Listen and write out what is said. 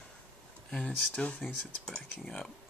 And it still thinks it's backing up.